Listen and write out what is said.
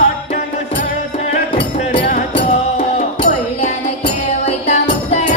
फाटल्यान सळसळ तिसऱ्याचो. व्हडल्यान खेळ वयता.